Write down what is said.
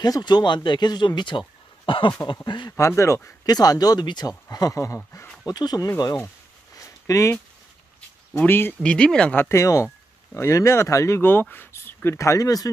계속 좋으면 안 돼. 계속 좀 미쳐. 반대로 계속 안 좋아도 미쳐. 어쩔 수 없는 거예요. 그리 우리 리듬이랑 같아요. 열매가 달리고 달리면.